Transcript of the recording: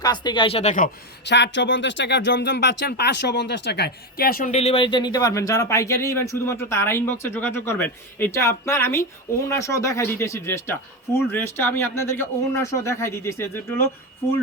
কাছ থেকে আইসা দেখাও। 750 টাকার জমজম পাচ্ছেন 550 টাকায়, ক্যাশ অন ডেলিভারিতে নিতে পারবেন। যারা পাইকারি নেবেন শুধুমাত্র তারা ইনবক্সে যোগাযোগ করবেন। এটা আপনার আমি ওড়না সহ দেখাই দিতেছি ড্রেসটা, ফুল ড্রেসটা আমি আপনাদেরকে ওড়না সহ দেখাই দিতেছি। যেটা হলো ফুল।